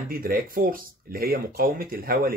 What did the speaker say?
عندي drag force اللي هي مقاومة الهواء.